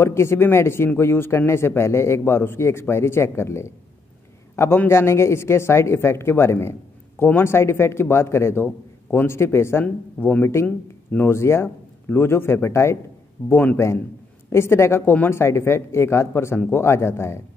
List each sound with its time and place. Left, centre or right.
0.0 s speech: left
13.4 s a man's voice: left
14.5 s speech: left